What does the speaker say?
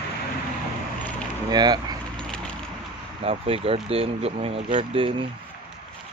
Nya. Napoy garden, gamay nga garden.